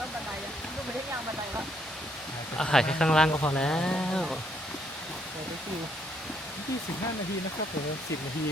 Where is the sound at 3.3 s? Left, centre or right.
Left.